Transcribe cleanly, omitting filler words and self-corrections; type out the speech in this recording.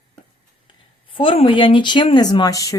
Форму я нічим не змащую.